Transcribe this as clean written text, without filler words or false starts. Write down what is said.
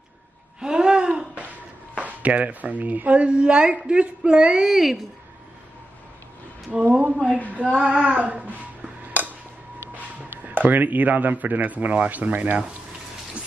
Get it for me. I like this plate. Oh my God. We're gonna eat on them for dinner, so I'm gonna wash them right now.